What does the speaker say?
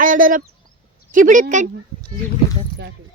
જીભડી જ કાઢ. જીભડી બસ કાઢી.